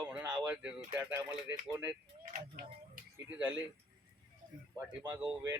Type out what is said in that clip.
म्हणून आवाज देतो. त्या टायमाला ते कोण आहेत? किती झाले? पाठीमागं उभे.